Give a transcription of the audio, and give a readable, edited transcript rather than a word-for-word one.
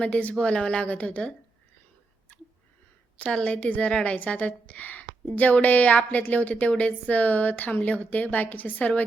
मध्येच बोलावं लागत होतं. चाललंय तिचं रडायचं. आता जेवढे आपल्यातले होते तेवढेच थांबले होते, बाकीचे सर्व.